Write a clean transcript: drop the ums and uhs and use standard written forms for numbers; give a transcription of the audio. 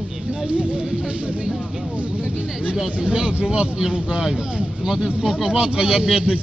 Ребята, я же вас не ругаю. Смотри, сколько вас, а я бедный.